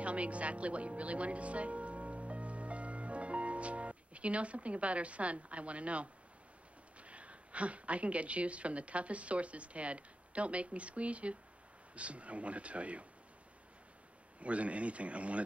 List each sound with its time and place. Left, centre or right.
0.0 s music: right
7.0 s a woman's voice: right
14.4 s a woman's voice: right